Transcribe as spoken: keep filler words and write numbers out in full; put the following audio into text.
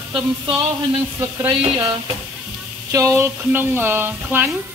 ខ្ទឹមសហើយនិងស្លឹកគ្រៃចូលក្នុងខ្លាញ់។